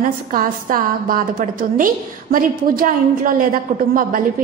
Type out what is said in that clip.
మనసు కాస్త బాధపడుతుంది. మరి పూజ ఇంట్లో లేదా కుటుంబ బలిపీఠ.